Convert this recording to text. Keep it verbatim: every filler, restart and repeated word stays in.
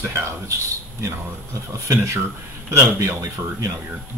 To have. It's just, you know, a, a finisher, but that would be only for, you know, your